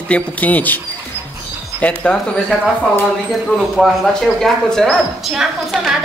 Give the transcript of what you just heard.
Tempo quente. É tanto mesmo que ela tava falando ali que entrou no quarto lá, tinha o que? Ar-condicionado? Tinha ar-condicionado.